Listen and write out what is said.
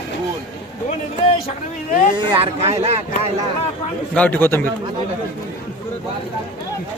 गावठी कोथिंबीर.